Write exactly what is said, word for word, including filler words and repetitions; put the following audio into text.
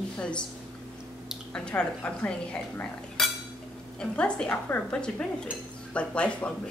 Because I'm trying to, I'm planning ahead for my life. And plus they offer a bunch of benefits, like lifelong benefits.